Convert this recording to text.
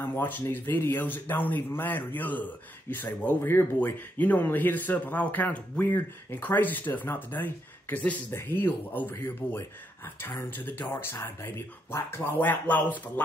Watching these videos, it don't even matter. Yeah. You say, well, over here, boy, you normally hit us up with all kinds of weird and crazy stuff. Not today, because this is the heel over here, boy. I've turned to the dark side, baby. White Claw Outlaws for life.